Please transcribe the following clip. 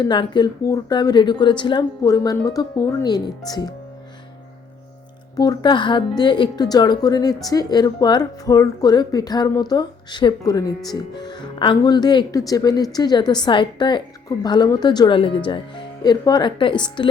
নারকেল পুরটা আমি রেডি করেছিলাম, পরিমাণ মতো পুর নিয়ে নিচ্ছি। পুরটা হাত দিয়ে একটু জড়ো করে নিচ্ছি, এরপর ফোল্ড করে পিঠার মতো শেপ করে নিচ্ছি। আঙুল দিয়ে একটু চেপে নিচ্ছি যাতে সাইডটা খুব ভালো মতো জোড়া লেগে যায়। এরপর একটা স্টিলের